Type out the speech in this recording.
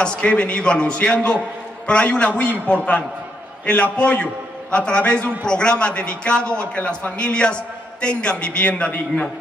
Que he venido anunciando, pero hay una muy importante, el apoyo a través de un programa dedicado a que las familias tengan vivienda digna.